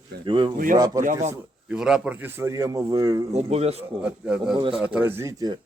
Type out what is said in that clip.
І ви Ну, в рапорті, і в рапорті своєму ви Обов'язково. Обов'язково. Отразите.